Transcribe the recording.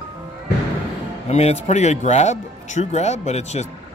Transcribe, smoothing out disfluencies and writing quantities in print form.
I mean, it's a pretty good grab, true grab, but it's just